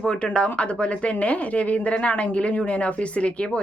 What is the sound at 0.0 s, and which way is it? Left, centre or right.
A woman's voice, centre.